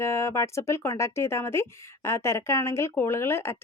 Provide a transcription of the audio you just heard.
വാട്സപ്പിൽ കോൺടാക്റ്റ് ചെയ്താൽ മതി. തിരക്കാണെങ്കിൽ കോളുകൾ.